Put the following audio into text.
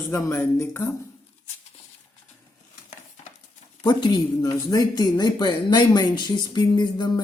Знаменника потрібно знайти найменший спільний знаменник.